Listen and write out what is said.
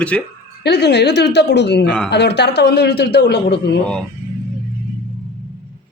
இழுக்குங்க, இழுத்து இழுத்தா கொடுக்குங்க. அதோட தரத்தை வந்து இழுத்து இழுத்தா உள்ளே கொடுக்குங்க. ஓ.